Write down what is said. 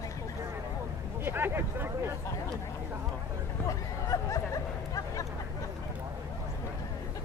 Yeah, exactly.